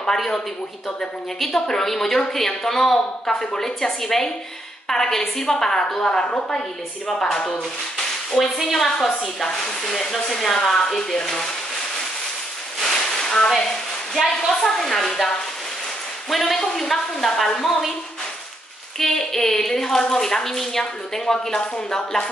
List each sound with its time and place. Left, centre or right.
1.5 s a woman's voice: centre
8.4 s a woman's voice: centre
8.8 s a woman's voice: centre
11.0 s a woman's voice: left
11.2 s a woman's voice: centre
12.8 s a sound: centre
14.1 s a woman's voice: centre
14.5 s a woman's voice: centre
17.6 s a woman's voice: centre
18.9 s a woman's voice: centre